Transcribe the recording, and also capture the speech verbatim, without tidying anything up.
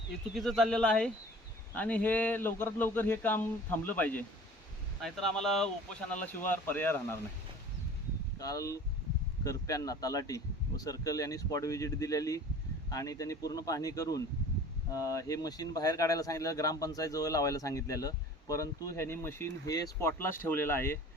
हे चुकीचं चाललेलं आहे आणि हे लवकरात लवकर हे काम थांबलं पाहिजे, नाहीतर आम्हाला उपोषणाला शिवाय पर्याय राहणार नाही. काल करप्यांना तलाठी व सर्कल यांनी स्पॉट व्हिजिट दिलेली आणि त्यांनी पूर्ण पाहणी करून अ, हे मशीन बाहेर काढायला सांगितलं, ग्रामपंचायतजवळ लावायला सांगितलेलं, परंतु ह्यांनी मशीन हे स्पॉटलाच ठेवलेलं आहे.